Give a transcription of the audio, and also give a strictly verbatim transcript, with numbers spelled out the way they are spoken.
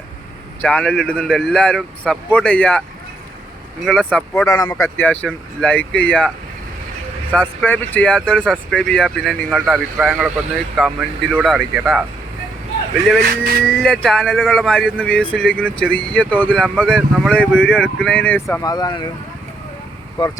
ചാനലിൽ ഇടുന്നുണ്ട്. എല്ലാവരും സപ്പോർട്ട് ചെയ്യുക. നിങ്ങളുടെ സപ്പോർട്ടാണ് നമുക്ക് അത്യാവശ്യം. ലൈക്ക് ചെയ്യുക, സബ്സ്ക്രൈബ് ചെയ്യാത്തവർ സബ്സ്ക്രൈബ് ചെയ്യുക. പിന്നെ നിങ്ങളുടെ അഭിപ്രായങ്ങളൊക്കെ ഒന്ന് കമൻറ്റിലൂടെ അറിയിക്കട്ടാ. വലിയ വലിയ ചാനലുകളെ മാതിരി ഒന്നും വ്യൂസ് ഇല്ലെങ്കിലും ചെറിയ തോതിൽ നമുക്ക് നമ്മൾ വീഡിയോ എടുക്കുന്നതിന് സമാധാനമാണ്. കുറച്ച്.